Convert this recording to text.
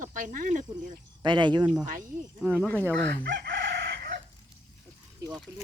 ก็ไปน้าเลยคุณเดียว ไปได้อยู่แมันบ่ ไป เออมันก็จะเอาไว้หั่น สิออกไป